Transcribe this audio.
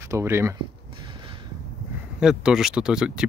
В то время. Это тоже что-то типа.